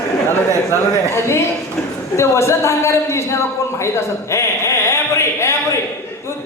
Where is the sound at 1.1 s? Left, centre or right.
Left.